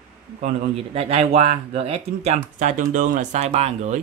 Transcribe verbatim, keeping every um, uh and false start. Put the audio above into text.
Con này con gì đây? Daiwa giê ét chín trăm, size tương đương là size ba rưỡi.